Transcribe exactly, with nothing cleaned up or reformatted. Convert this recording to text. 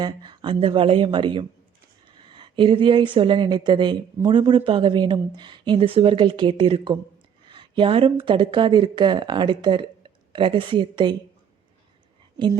அந்த வளையம் அறியும். இறுதியாய் சொல்ல நினைத்ததை முணுமுணுப்பாகவேனும் இந்த சுவர்கள் கேட்டிருக்கும். யாரும் தடுக்காதிருக்க அடைத்த ரகசியத்தை இந்த.